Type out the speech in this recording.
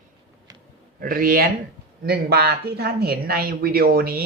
เหรียญ1 บาทที่ท่านเห็นในวิดีโอนี้